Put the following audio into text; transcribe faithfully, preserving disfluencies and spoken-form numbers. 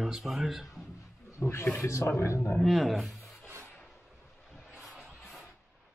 I suppose. It's all shifted sideways, isn't it? Yeah.